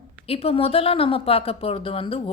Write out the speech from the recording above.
இப்போ முதல்ல நம்ம பார்க்க போகிறது வந்து